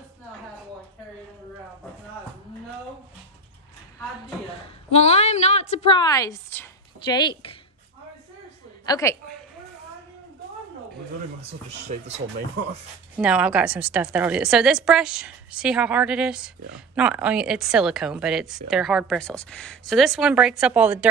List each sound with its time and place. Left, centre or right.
4.9 s a woman's voice: left
8.8 s a woman's voice: centre
11.4 s speech: right
13.1 s speech: centre